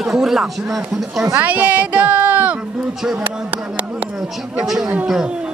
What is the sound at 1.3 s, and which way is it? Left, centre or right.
Speech, centre.